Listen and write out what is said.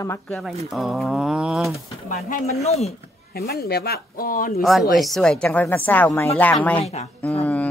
หมักเกลือไว้นี่ อ๋อ บาดให้มันนุ่ม ให้มันแบบว่าอ่อน อ่อนสวยๆ จั่งค่อยมาซาวใหม่ ล้างใหม่ ค่ะ